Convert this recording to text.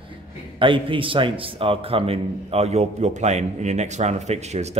AP Saints are coming. You're playing in your next round of fixtures.